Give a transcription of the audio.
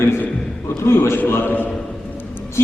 Принцип: отруювач платить.